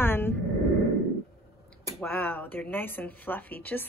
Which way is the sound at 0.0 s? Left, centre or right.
Centre.